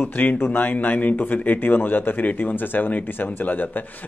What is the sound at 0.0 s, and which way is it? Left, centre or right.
Speech, left.